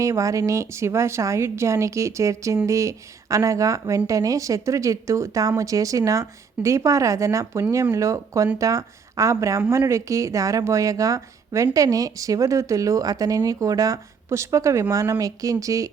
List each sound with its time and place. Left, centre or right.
0.0 s a woman's voice: right